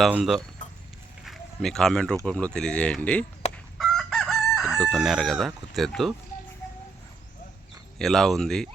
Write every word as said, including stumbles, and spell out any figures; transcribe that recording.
ఎలా ఉందో మీ కామెంట్ రూపంలో తెలియజేయండి. ఎద్దు కొన్నారు కదా, కొత్త ఎద్దు ఎలా ఉంది?